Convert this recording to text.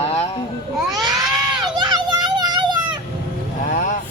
Ah.